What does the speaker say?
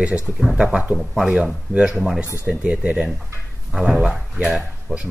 On tapahtunut paljon myös humanististen tieteiden alalla ja voisi